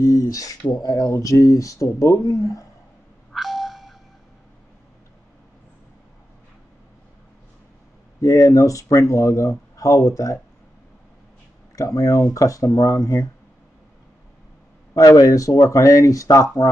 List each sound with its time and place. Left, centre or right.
0.0 s speech: left
3.3 s a sound: centre
8.2 s speech: left
11.7 s speech: left
15.0 s speech: left